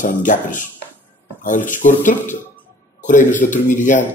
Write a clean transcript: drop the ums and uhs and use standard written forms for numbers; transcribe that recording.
Gapirish. Ayol kishi ko'rib turibdi. Kuragini ustida turmaydigan.